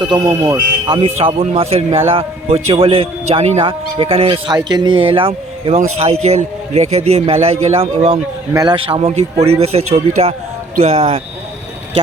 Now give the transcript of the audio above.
তম মোড়। আমি শ্রাবণ মাসের মেলা হচ্ছে বলে জানি না, এখানে সাইকেল নিয়ে এলাম এবং সাইকেল রেখে দিয়ে মেলায় গেলাম এবং মেলার সামগ্রিক পরিবেশের ছবিটা।